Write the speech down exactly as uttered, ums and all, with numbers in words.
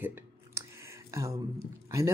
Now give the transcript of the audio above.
Um, I know.